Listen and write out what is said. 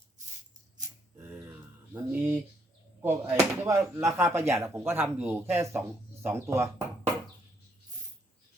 มันมี ก็ไอ้ที่ว่าราคาประหยัดอะผมก็ทำอยู่แค่สองตัว